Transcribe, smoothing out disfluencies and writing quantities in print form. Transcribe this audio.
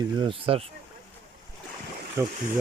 Dostlar. Çok güzel.